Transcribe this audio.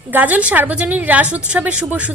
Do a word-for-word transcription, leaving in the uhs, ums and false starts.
গাজল সার্বজনীন রাস উৎসবের শুভ।